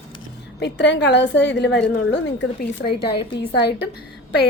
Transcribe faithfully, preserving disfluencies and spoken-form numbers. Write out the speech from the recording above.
അപ്പോൾ ഇത്രയും കളേഴ്സ് ഇതിൽ വരുന്നുള്ളൂ. നിങ്ങൾക്കിത് പീസ് റേറ്റ് ആയി പീസായിട്ടും.